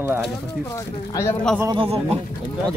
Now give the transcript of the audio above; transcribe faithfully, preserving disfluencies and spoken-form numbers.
عجب الله ظبطها ظبط.